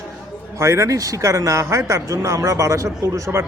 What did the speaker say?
হয়রানির শিকার না হয় তার জন্য আমরা বারাসাত পৌরসভার।